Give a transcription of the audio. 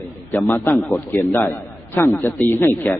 จะมาตั้งกฎเกณฑ์ได้ ช่างจะตีให้แขก